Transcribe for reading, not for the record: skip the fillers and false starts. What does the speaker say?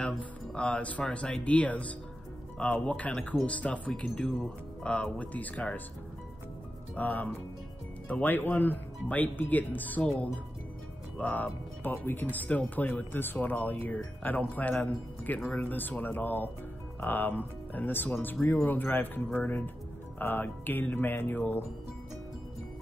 As far as ideas, what kind of cool stuff we could do with these cars. The white one might be getting sold, but we can still play with this one all year. I don't plan on getting rid of this one at all. And this one's rear wheel drive converted, gated manual.